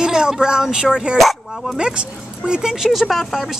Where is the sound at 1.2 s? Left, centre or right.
Centre.